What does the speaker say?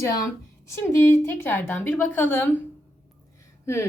Şimdi tekrardan bir bakalım.